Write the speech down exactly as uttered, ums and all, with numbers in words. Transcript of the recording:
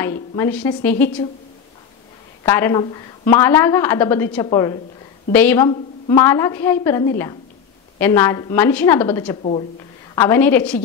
മനുഷ്യനെ സ്നേഹിച്ചു. കാരണം മാലാഖ അധപതിച്ചപ്പോൾ ദൈവം മാലാഖയായി പിറന്നില്ല. എന്നാൽ മനുഷ്യൻ അധപതിച്ചപ്പോൾ അവനെ രക്ഷിക്കാൻ.